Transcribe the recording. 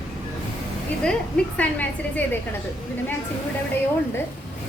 ഇത് mix and മാച്ചിൽ ചെയ്തേക്കണത്. ഇതിന് മാച്ചിങ് ഇവിടെ എവിടെയോ ഉണ്ട്.